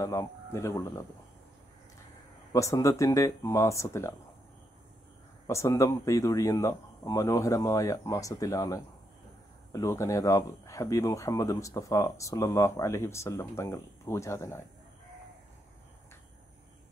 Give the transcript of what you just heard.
നാം നിലകൊള്ളുന്നത്. വസന്തത്തിന്റെ മാസത്തിലാണ്. വസന്തം പെയ്തൊഴിയുന്ന മനോഹരമായ മാസത്തിലാണ് ലോക നേതാവ് ഹബീബ് മുഹമ്മദ് മുസ്തഫ സല്ലല്ലാഹു അലൈഹി വസല്ലം തങ്ങൾ ഭൂജാതനായി.